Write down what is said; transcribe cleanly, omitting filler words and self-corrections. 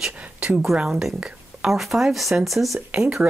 To grounding. Our five senses anchor